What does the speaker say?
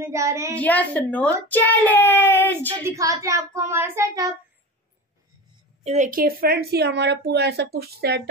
जा रहे हैं yes no challenge. तो दिखाते हैं आपको हमारा सेटअप। ये देखिए फ्रेंड्स, ये हमारा पूरा ऐसा कुछ सेटअप।